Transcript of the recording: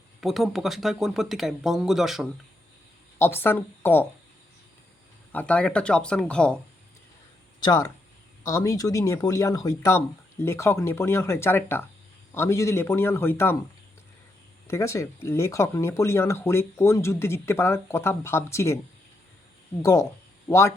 প্রথম প্রকাশিত হয় কোন পত্রিকায়? বঙ্গদর্শন, অপশান ক। আর তার আগেরটা হচ্ছে অপশান ঘ। 4, আমি যদি নেপোলিয়ান হইতাম, লেখক নেপোলিয়ান হলে, চারেরটা, আমি যদি নেপোলিয়ান হইতাম, ঠিক আছে, লেখক নেপোলিয়ান হলে কোন যুদ্ধে জিততে পারার কথা ভাবছিলেন? গ, ওয়াটার।